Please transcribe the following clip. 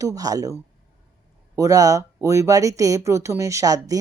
ভালো। ওরা ওই বাড়িতে প্রথমে 7 দিন।